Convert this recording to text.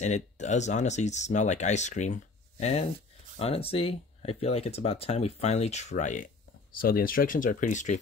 And it does honestly smell like ice cream. And honestly, I feel like it's about time we finally try it. So the instructions are pretty straightforward.